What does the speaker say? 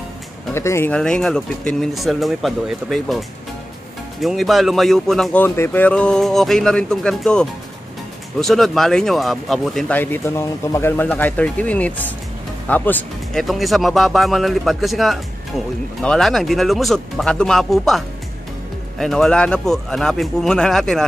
Nakita nyo, hingal na hingal, oh, 15 minutes na lumipad. Oh. Ito pa iba. Oh. Yung iba, lumayo po ng konti, pero okay na rin tong ganito. Susunod, malay nyo, abutin tayo dito nung tumagal man lang kahit 30 minutes. Tapos, etong isa, mababa man ang lipad kasi nga, oh, nawala na, hindi na lumusot. Baka dumapo pa. Ay, nawala na po. Hanapin po muna natin, ha.